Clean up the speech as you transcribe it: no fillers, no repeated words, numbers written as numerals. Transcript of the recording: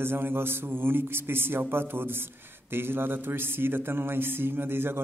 É um negócio único, especial para todos. Desde lá da torcida, estando lá em cima, desde agora.